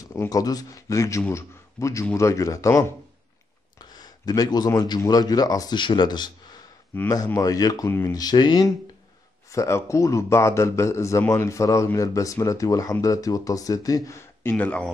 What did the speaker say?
Onu kaldırıyoruz. Dedik cumhur. Bu cumhura göre. Tamam. Demek o zaman cumhura göre aslı şöyledir. Mehma yekun min şeyin feakulu ba'del zamanil ferag minel besmeleti vel hamdeleti ve tasdiyeti innel.